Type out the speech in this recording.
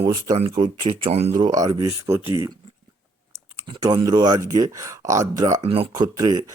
অবস্থান করছে চন্দ্র আর বৃহস্পতি। চন্দ্র আজকে আদ্রা নক্ষত্রে।